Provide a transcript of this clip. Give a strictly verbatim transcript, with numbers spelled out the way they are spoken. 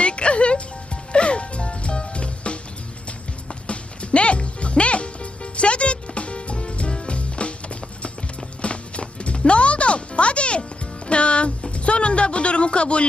Ne? Ne? Cedric? Ne oldu? Hadi. Ha, sonunda bu durumu kabul.